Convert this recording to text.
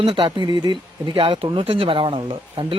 Tapping രീതിയിൽ എനിക്ക് ആകെ 95 മരമാണ് ഉള്ളത്. രണ്ടിൽ.